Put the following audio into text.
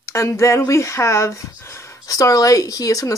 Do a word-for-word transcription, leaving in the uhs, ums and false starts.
And then we have Starlight. He is from the